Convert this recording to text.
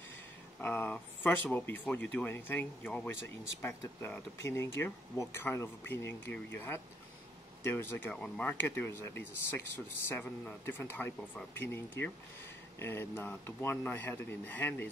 First of all, before you do anything, you always inspect the pinion gear, what kind of pinion gear you had. There is like on market, there is at least 6 or 7 different type of pinion gear, and the one I had it in hand.